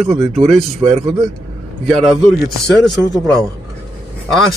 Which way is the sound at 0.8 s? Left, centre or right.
Right.